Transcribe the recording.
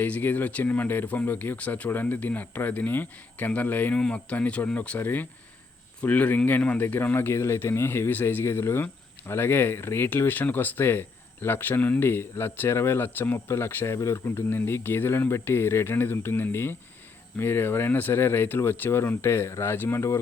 Size గేదెలు వచ్చింది మన డైరీ ఫామ్లోకి. ఒకసారి చూడండి దీని అట్రా, దీని కింద లైన్ మొత్తాన్ని చూడండి ఒకసారి. ఫుల్ రింగ్ అండి మన దగ్గర ఉన్న గేదెలు అయితేనే హెవీ సైజు గేదెలు. అలాగే రేట్ల విషయానికి వస్తే 1,00,000 నుండి 1,20,000, 1,30,000, 1,50,000 వరకు ఉంటుందండి. గేదెలను బట్టి రేట్ అనేది ఉంటుందండి. మీరు ఎవరైనా సరే రైతులు వచ్చేవారు ఉంటే రాజమండ్రి వరకు.